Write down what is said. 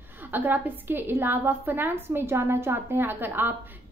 अगर आप इसके अलावा फाइनेंस में जाना चाहते हैं, अगर आप